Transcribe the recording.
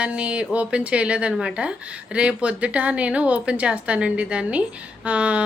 దాన్ని ఓపెన్ చేయలేదనమాట. రేపొద్దుట నేను ఓపెన్ చేస్తానండి దాన్ని.